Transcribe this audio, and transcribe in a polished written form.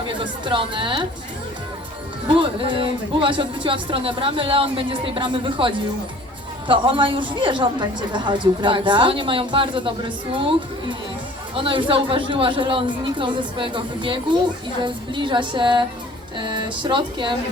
W jego stronę. Buła się odwróciła w stronę bramy, Leon będzie z tej bramy wychodził. To ona już wie, że on będzie wychodził, prawda? Tak, słonie mają bardzo dobry słuch i ona już zauważyła, że Leon zniknął ze swojego wybiegu i że zbliża się środkiem.